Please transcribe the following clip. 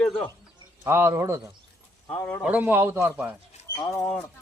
જો. હા, રોડો તો. હા, રોડો. રોડો, હું આવું તમારા પાસે. હા, રોડો.